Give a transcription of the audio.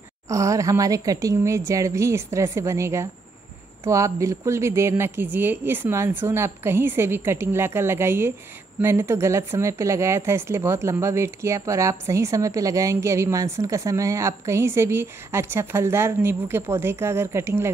और हमारे कटिंग में जड़ भी इस तरह से बनेगा। तो आप बिल्कुल भी देर ना कीजिए, इस मानसून आप कहीं से भी कटिंग लाकर लगाइए। मैंने तो गलत समय पे लगाया था इसलिए बहुत लंबा वेट किया, पर आप सही समय पे लगाएंगे। अभी मानसून का समय है, आप कहीं से भी अच्छा फलदार नींबू के पौधे का अगर कटिंग लगा।